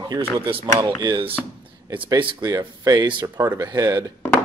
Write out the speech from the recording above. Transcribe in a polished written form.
Here's what this model is. It's basically a face or part of a head.